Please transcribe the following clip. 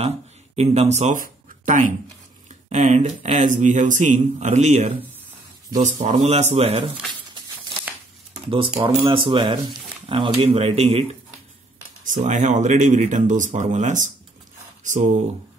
In terms of time. And as we have seen earlier, those formulas were, I am again writing it. So I have already written those formulas. So